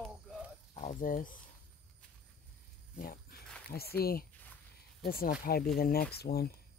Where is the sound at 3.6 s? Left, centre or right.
Left.